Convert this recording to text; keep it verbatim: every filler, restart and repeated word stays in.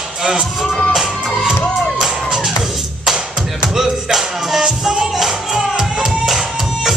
Uh, that book style.